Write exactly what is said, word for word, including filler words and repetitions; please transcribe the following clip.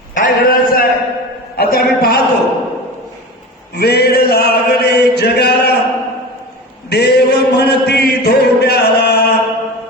काय घडवायचं आहे? आता आम्ही पाहतो, वेड लागले जगाला, देव म्हणती धोंड्याला.